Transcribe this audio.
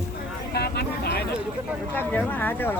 ตั้งใจมาหาเจ้า